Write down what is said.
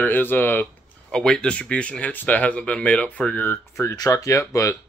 There is a weight distribution hitch that hasn't been made up for your truck yet, but